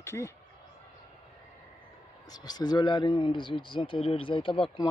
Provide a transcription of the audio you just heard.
Aqui, se vocês olharem um dos vídeos anteriores aí, tava com